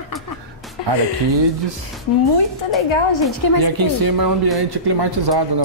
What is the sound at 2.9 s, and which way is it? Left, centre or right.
Speech, left.